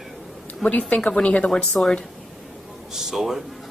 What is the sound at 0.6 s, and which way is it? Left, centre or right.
Speech, left.